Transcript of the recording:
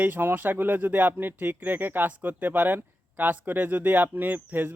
এই সমস্যাগুলো যদি আপনি ঠিক রেখে কাজ করতে পারেন, কাজ করে যদি আপনি ফেসবুক।